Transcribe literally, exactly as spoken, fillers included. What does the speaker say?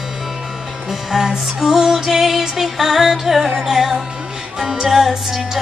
With high school days behind her now and dusty.